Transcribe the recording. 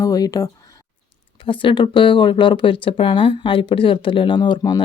പോയിട്ടോ. First trip cauliflower പൊരിച്ചപ്പോഴാണ് അരിപ്പൊടി ചേർത്തില്ലല്ലോ എന്ന് ഓർമ്മ വന്നത്.